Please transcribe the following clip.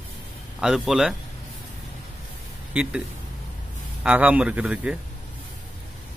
அதுபோல் ஹீட்டு ஆகாமல் இருக்கிறதுக்கு.